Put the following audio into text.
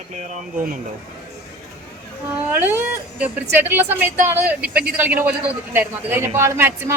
Player ആണെന്ന് തോന്നുന്നുണ്ടോ? ആള് ഗബ്രിച്ചേട്ടുള്ള സമയത്ത് ആള് ഡിപ്പെൻഡ് ചെയ്ത് കളിക്കുന്ന പോലെ തോന്നിയിട്ടുണ്ടായിരുന്നു. അത് കഴിഞ്ഞപ്പോ ആള് മാക്സിമം.